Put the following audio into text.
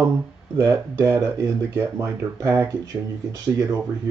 That data in the Gapminder package, and you can see it over here.